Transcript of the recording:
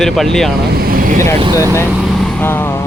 ഇതൊരു പള്ളിയാണ്. ഇതിനടുത്ത് തന്നെ.